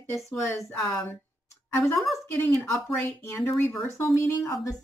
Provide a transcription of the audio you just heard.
This was, I was almost getting an upright and a reversal meaning of the